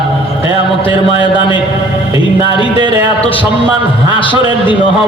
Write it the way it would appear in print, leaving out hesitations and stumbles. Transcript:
কিয়ামতের ময়দানে এই নারীদের এত সম্মান হাসরের দিন হবে।